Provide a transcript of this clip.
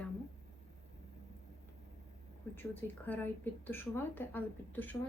Хочу цей край підтушувати, але підтушувати.